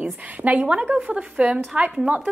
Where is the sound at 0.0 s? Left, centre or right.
Right.